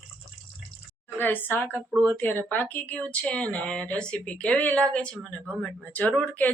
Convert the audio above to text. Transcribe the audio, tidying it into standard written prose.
Guys, શાક આપણું અત્યારે પાકી ગયું છે અને રેસીપી કેવી લાગે છે મને કમેન્ટમાં જરૂર કે.